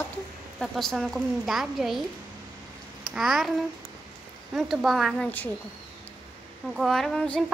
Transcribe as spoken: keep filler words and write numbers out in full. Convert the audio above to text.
Pra postar na comunidade aí. Arno. Muito bom, Arno antigo. Agora vamos.